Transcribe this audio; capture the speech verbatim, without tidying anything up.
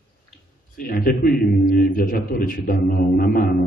Sì, anche qui i viaggiatori ci danno una mano.